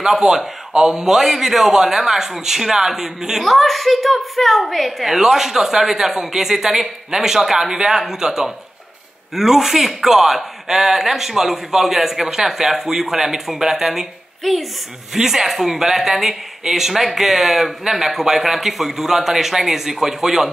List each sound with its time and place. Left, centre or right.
0.0 s a man's voice: centre